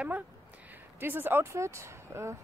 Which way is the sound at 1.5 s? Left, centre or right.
Right.